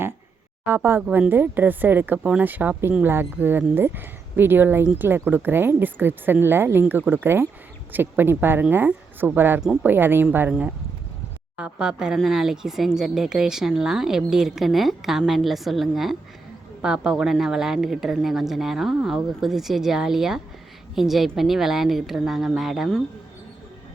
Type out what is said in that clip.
பாப்பாவுக்கு வந்து ட்ரெஸ் எடுக்க போன ஷாப்பிங் விளாக் வந்து வீடியோ லிங்க்கில் கொடுக்குறேன், டிஸ்கிரிப்ஷனில் லிங்க்கு கொடுக்குறேன், செக் பண்ணி பாருங்கள். சூப்பராக இருக்கும், போய் அதையும் பாருங்கள். பாப்பா பிறந்த நாளைக்கு செஞ்ச டெக்கரேஷன்லாம் எப்படி இருக்குன்னு கமெண்டில் சொல்லுங்கள். பாப்பா கூட நான் விளையாண்டுக்கிட்டு இருந்தேன் கொஞ்ச நேரம். அவங்க குதித்து ஜாலியாக என்ஜாய் பண்ணி விளையாண்டுக்கிட்டு இருந்தாங்க மேடம்.